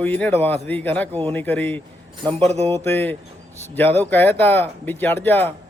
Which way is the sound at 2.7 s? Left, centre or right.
Centre.